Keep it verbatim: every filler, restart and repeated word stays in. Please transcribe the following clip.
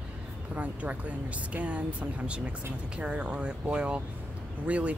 Put on directly on your skin. Sometimes you mix them with a carrier oil. Really.